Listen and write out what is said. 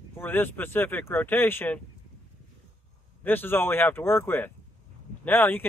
For this specific rotation, this is all we have to work with. Now you can